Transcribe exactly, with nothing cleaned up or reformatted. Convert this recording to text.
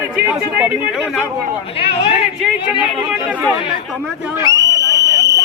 જે ઈચ્છે તે ડિમાન્ડ કરશો. જેને જે ઈચ્છે તે ડિમાન્ડ કરશો. તમે ત્યાં.